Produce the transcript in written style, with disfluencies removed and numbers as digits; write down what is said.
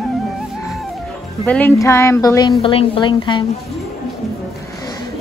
Billing time, billing, billing, billing time.